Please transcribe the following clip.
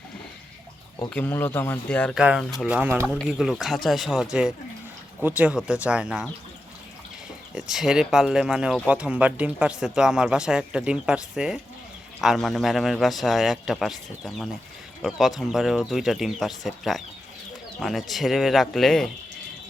ওকে মূলত আমার দেওয়ার কারণ হলো আমার মুরগিগুলো খাঁচায় সহজে কুচে হতে চায় না। ছেড়ে পারলে মানে ও প্রথমবার ডিম পারছে, তো আমার বাসায় একটা ডিম পারছে, আর মানে ম্যাডামের বাসায় একটা পারছে, তার মানে ওর প্রথমবারে ও দুইটা ডিম পারছে প্রায়। মানে ছেড়ে রাখলে।